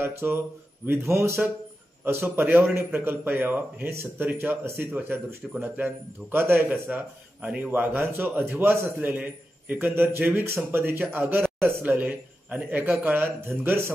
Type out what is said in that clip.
प्रकारचो विध्वंसक असो पर्यावरणीय प्रकल्प येवप हे सत्तरीच्या अस्तित्वाच्या दृश्टिकोनांतल्यान धोकादायक आसा आनी वाघांचो अधिवास आसलेले, एकंदर जैवीक संपदेचे आगर आसलेले आनी एका काळार धनगर.